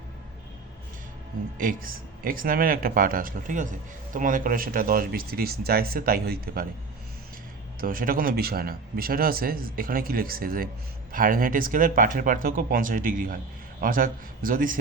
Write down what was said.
X, x নামের একটা part আসলো, ঠিক আছে? তো মনে করো সেটা 10, 20, 30 যা ইচ্ছে তাই হইতে পারে, তো সেটা কোনো বিষয় না। বিষয়টা হচ্ছে এখানে কি লিখছে যে ফারেনহাইট স্কেলের পাঠের পার্থক্য 50 ডিগ্রি হয়, অর্থাৎ যদি